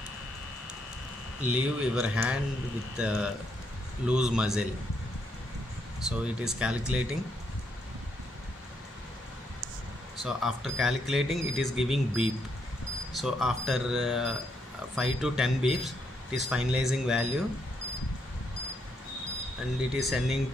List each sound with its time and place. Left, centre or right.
1.4 s a man's voice: centre
6.0 s a man's voice: centre
10.2 s a man's voice: centre
19.9 s a man's voice: centre